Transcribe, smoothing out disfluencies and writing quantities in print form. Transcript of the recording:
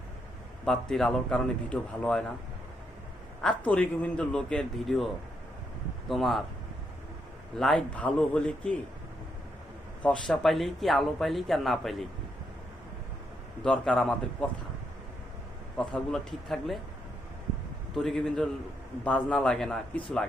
বাতির আলোর কারণে ভিডিও ভালো হয় না। আর তরি গোবিন্দ লোকের ভিডিও তোমার লাইট ভালো হলে কি, ফর্সা পাইলে কি, আলো পাইলে কি, আর না পাইলে কি, দরকার আমাদের কথা। কথাগুলো ঠিক থাকলে তরি গোবিন্দর বাজনা লাগে না, কিছু লাগে।